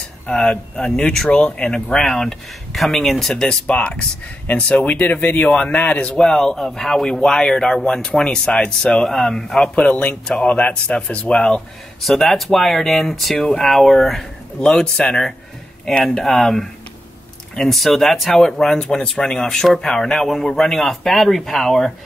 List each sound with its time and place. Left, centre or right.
0.3 s speech: centre
2.0 s a man's voice: centre
3.6 s speech: left
6.1 s speech: centre
9.6 s speech: left
12.0 s a man's voice: centre